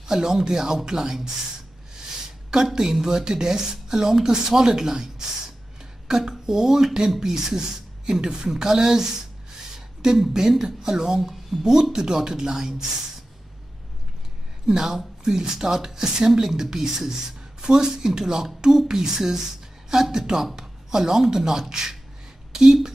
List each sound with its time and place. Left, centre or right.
0.0 s speech: centre
2.5 s speech: right
14.7 s speech: centre
17.6 s speech: right
22.5 s a sound: centre